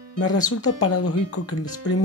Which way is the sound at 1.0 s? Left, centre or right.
Left.